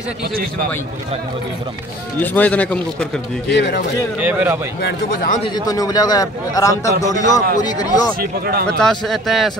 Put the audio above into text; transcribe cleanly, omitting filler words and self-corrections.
इसमें इतने कम कुकर कर दिए कि ये मेरा भाई। बहन तो बजाऊं थी तो नहीं बोला आराम तक दौड़ियो पूरी करियो 50।